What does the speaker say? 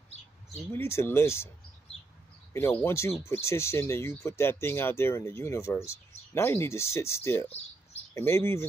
We need to listen. You know, once you petition and you put that thing out there in the universe, now you need to sit still and maybe even